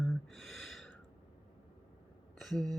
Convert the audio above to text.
그.